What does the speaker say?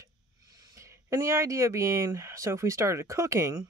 And the idea being, so if we started cooking,